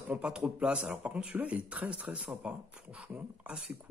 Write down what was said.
Prend pas trop de place. Alors par contre, celui-là est très très sympa, franchement, assez cool.